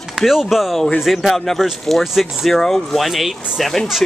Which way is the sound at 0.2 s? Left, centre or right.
Centre.